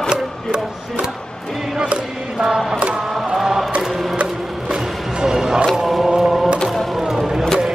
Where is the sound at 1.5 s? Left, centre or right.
Centre.